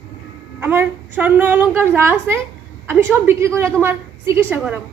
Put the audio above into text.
আমার স্বর্ণ অলংকার যা আছে আমি সব বিক্রি করে তোমার চিকিৎসা করাবো।